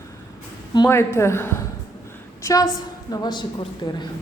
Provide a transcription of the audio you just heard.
Майте час на ваші квартири.